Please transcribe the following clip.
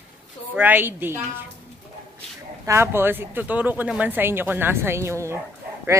Friday. Tapos, ituturo ko naman sa inyo kung nasa yung